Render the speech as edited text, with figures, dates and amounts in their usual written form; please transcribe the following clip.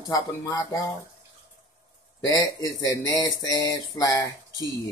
Top of them hot dogs. That is that nasty ass fly kid.